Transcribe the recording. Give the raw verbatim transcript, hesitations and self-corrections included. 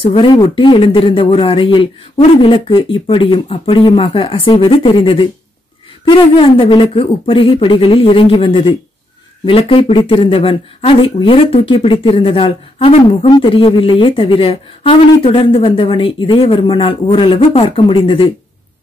சுவரை ஒட்டி எழுந்திருந்த ஒரு அறையில் ஒரு விளக்கு இப்படியும் அப்படியுமாக அசைவது தெரிந்தது. பிறகு அந்த விளக்கு உப்பரிகை படிகளில் இறங்கி வந்தது. விளக்கை பிடித்திருந்தவன் அதை உயர தூக்கி பிடித்திருந்ததால் அவன் முகம் தெரியவில்லையே தவிர அவனை தொடர்ந்து வந்தவனை இதயவர்மனால் ஓரளவு பார்க்க முடிந்தது.